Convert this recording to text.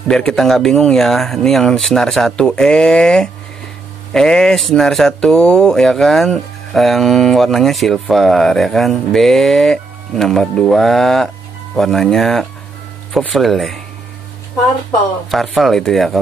Biar kita nggak bingung ya. Ini yang senar 1 E senar 1 ya kan, yang warnanya silver ya kan. B nomor 2 warnanya purple. Purple itu ya.